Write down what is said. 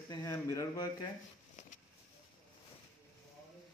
हैं mirror work है।